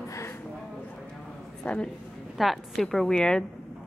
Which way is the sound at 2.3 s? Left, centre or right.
Centre.